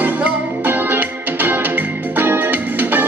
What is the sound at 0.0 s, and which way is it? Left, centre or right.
Music, right.